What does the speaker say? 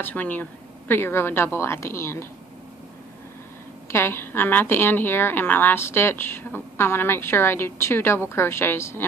That's when you put your row of double at the end. Okay, I'm at the end here in my last stitch. I want to make sure I do 2 double crochets in